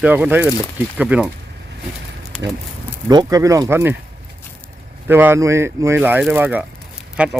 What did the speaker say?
แต่ว่าคนไทยเอิ้นบักจิกครับพี่น้อง นี่ครับดกครับพี่น้องพันธุ์นี่ แต่ว่าหน่วยหลายแต่ว่าก็ คัดเอา